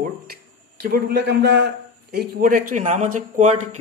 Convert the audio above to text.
কিবোর্ডগুলোকে আমরা, এই কিবোর্ডের অ্যাকচুয়ালি নাম আছে কোয়ার্টি।